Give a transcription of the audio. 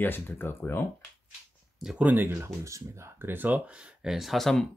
이해하시면 될 것 같고요. 이제 그런 얘기를 하고 있습니다. 그래서 4.3.